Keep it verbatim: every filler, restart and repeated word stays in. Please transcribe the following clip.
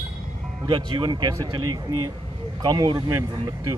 पूरा जीवन कैसे चली, इतनी कम उम्र में मृत्यु।